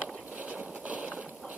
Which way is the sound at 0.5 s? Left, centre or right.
Right.